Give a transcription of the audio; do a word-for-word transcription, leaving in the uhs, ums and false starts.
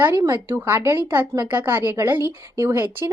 ಮತ್ತು ಆಡಳಿತಾತ್ಮಕ ಕಾರ್ಯಗಳಲ್ಲಿ ನೀವು ಹೆಚ್ಚಿನ.